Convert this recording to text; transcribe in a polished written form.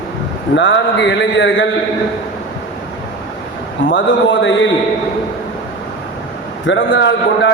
4 இளைஞர்கள் மது போதையில் பிறந்தநாள் கொண்டாட.